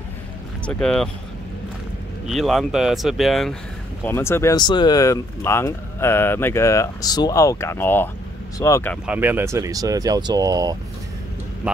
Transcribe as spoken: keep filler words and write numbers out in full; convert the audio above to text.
这个宜兰的这边，我们这边是南呃那个苏澳港哦，苏澳港旁边的这里是叫做。